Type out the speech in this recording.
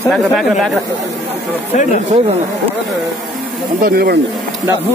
అంతా నిలబడండి.